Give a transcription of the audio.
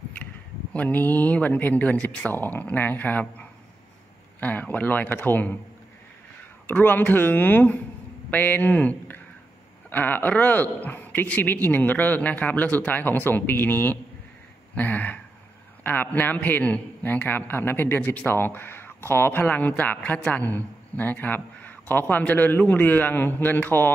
วันนี้วันเพ็ญเดือน 12นะครับ วันลอยกระทง รวมถึงเป็น ฤกษ์พลิกชีวิตอีกหนึ่งฤกษ์นะครับฤกษ์สุดท้ายของส่งปีนี้ อาบน้ำเพ็ญนะครับอาบน้ำเพ็ญเดือน 12ขอพลังจากพระจันทร์นะครับขอความเจริญรุ่งเรืองเงินทอง